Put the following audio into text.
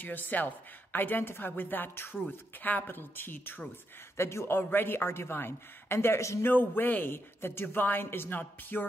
Yourself, identify with that truth, capital T truth, that you already are divine. And there is no way that divine is not pure.